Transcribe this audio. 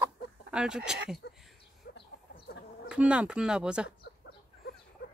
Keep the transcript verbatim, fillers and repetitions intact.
알 줄게. 품나 안 품나 보자.